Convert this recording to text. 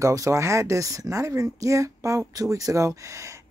So I had this, not even, yeah, about 2 weeks ago.